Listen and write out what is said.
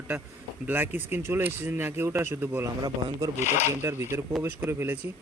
একটা black screen চলে এসেছে নাকি ওটা শুধু বলো। আমরা ভয়ঙ্কর ভূতের গেমটার ভিতরে প্রবেশ করে ফেলেছি।